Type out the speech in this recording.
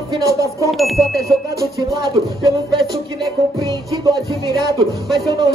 No final das contas, sou até jogado de lado pelos versos que não é compreendido, admirado. Mas eu não